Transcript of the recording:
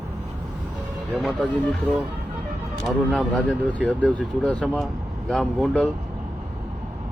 જય માતાજી મિત્રો, મારું નામ રાજેન્દ્રસિંહ હરદેવસિંહ ચુડાસમા, ગામ ગોંડલ.